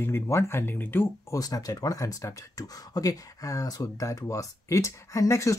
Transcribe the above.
LinkedIn 1 and LinkedIn 2, or Snapchat 1 and Snapchat 2. Okay, so that was it. And next is